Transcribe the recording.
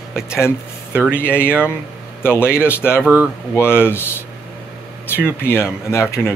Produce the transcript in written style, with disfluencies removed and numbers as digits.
Like 10:30 a.m. The latest ever was 2 p.m. in the afternoon.